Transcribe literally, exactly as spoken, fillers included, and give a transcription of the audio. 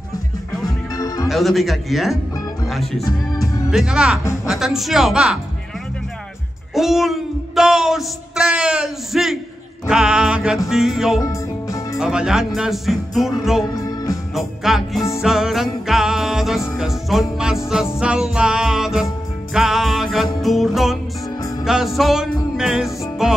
Heu de picar aquí, eh? Així. Vinga, va, atenció, va. Un, dos, tres i... Caga, tio, avellanes i torró, no caguis arengades, que són massa salades. Caga torrons, que són més bons.